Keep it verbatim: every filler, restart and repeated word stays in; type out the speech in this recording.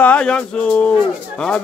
Yamso.